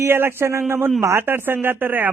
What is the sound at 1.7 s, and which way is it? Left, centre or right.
Speech, right.